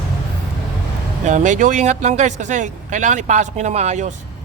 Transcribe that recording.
Yan, medyo ingat lang guys kasi kailangan ipasok nyo na maayos.